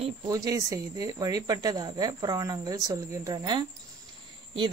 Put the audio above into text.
பூஜை செய்து வழிபட்டதாக புராணங்கள் சொல்கின்றன.